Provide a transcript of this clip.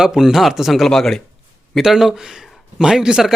पुन्हा अर्थसंकल्पाकडे. मित्रांनो, महायुती सरकार.